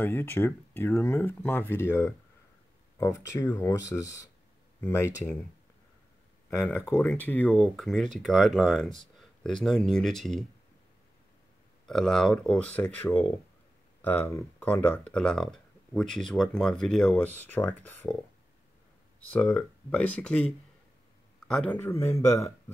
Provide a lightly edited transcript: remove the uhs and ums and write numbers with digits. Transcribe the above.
YouTube, you removed my video of two horses mating, and according to your community guidelines, there's no nudity allowed or sexual conduct allowed, which is what my video was striked for. So basically, I don't remember.